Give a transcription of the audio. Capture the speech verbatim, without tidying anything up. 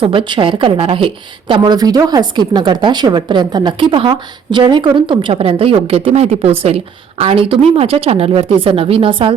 सोबत शेअर करणार आहे. त्यामुळे व्हिडिओ हा स्किप न करता शेवटपर्यंत नक्की पहा, जेणेकरून तुमच्यापर्यंत योग्य ती माहिती पोहोचेल. आणि तुम्ही माझ्या चॅनलवरती जर नवीन असाल.